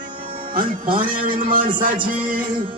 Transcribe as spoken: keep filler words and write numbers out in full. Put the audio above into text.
आणि पाण्याविन माणसाची.